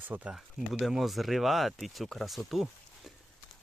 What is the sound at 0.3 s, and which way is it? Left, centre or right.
Speech, centre.